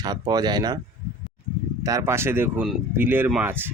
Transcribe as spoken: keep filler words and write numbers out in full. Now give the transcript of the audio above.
স্বাদ পাওয়া যায় না। তার পাশে দেখুন বিলের মাছ।